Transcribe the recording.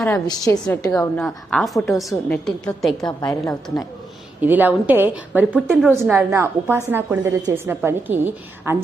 Wish చేసినట్టుగా ఉన్న ఆ ఫొటోస్ నెట్టింట్లో తెగ వైరల్ అవుతున్నాయి. ఇదిలా ఉంటే మరి పుట్టినరోజు నాడున ఉపాసన కొణిదెల చేసిన పనికి.